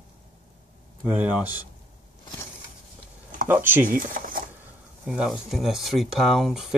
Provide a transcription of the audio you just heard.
Really nice. Not cheap. I think they're £3.50.